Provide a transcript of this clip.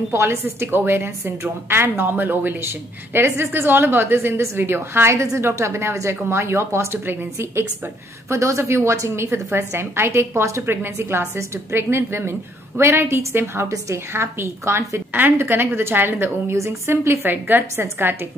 Polycystic ovarian syndrome and normal ovulation. Let us discuss all about this in this video. Hi, this is Dr. Abhinaya Vijaykumar, your positive pregnancy expert. For those of you watching me for the first time, I take positive pregnancy classes to pregnant women where I teach them how to stay happy, confident, and to connect with the child in the womb using simplified Garbh Sanskar technique.